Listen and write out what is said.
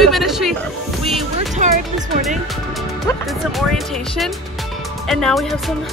Ministry, we worked hard this morning, did some orientation, and now we have some